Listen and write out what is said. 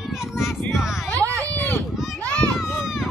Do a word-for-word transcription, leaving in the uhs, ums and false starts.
Lexi!